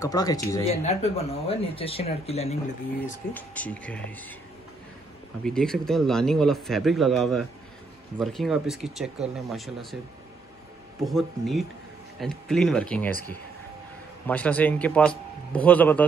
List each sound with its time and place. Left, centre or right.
0.0 s speech: centre
0.7 s speech: left
3.3 s speech: centre
5.4 s speech: centre
11.1 s speech: centre
14.2 s speech: centre